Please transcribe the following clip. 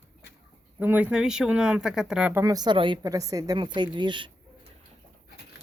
Думають, навіщо воно нам таке треба? Ми в сараї пересидимо цей двіж.